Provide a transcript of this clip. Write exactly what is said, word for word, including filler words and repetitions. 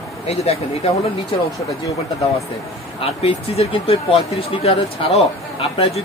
এই যে দেখেন, এটা হলো নিচের অংশটা যে ওভেনটা দেওয়া আছে। আর প্রেস্টিজের কিন্তু এই পঁয়ত্রিশ লিটারের ছাড়াও আপনারা যদি